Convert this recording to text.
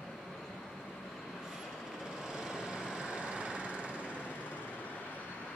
(no speech)